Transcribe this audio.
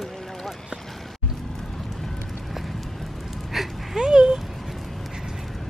Hi.